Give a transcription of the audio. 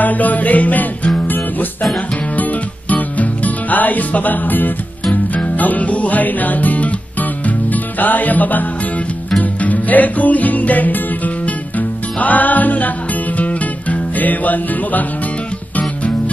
Lord, Amen. Kumusta na? Ayos pa ba ang buhay natin? Kaya pa ba? Eh kung hindi, paano na? Ewan mo ba?